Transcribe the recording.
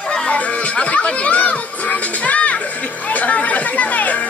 Happy pa din.